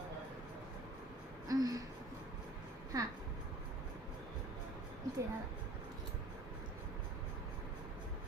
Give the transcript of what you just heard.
ಹಾಂ, ತಿನ್ನಲ್ಲ.